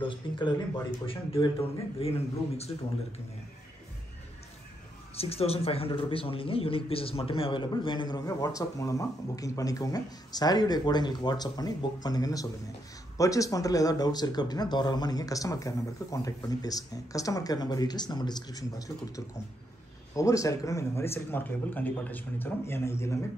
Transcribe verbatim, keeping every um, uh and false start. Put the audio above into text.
Blouse pink கலர்லேயும் பாடி portion twelve டோனுங்க, green and blue mixed டோனில் இருக்குங்க. Six thousand five hundred rupees ஒன்லிங்க. Unique pieces மட்டுமே available. வேணுங்கிறவங்க WhatsApp மூலமாக புக்கிங் பண்ணிக்கோங்க. சாரியுடைய கோடை எங்களுக்கு வாட்ஸ்அப் பண்ணி புக் பண்ணுங்கன்னு சொல்லுங்கள். பர்ச்சேஸ் பண்ணுறதுல ஏதாவது டவுட்ஸ் இருக்குது அப்படின்னா தாராளமாக நீங்கள் கஸ்டமர் கேர் நம்பருக்கு காண்டாக்ட் பண்ணி பேசுங்க. Customer care number details நம்ம டிஸ்கிரிப்ஷன் பாக்ஸில் கொடுத்துருக்கோம். ஒவ்வொரு சாரிக்கும் இந்த மாதிரி silk mark label கண்டிப்பாக அட்டாச் பண்ணி தரோம். ஏன்னா இது எல்லாமே.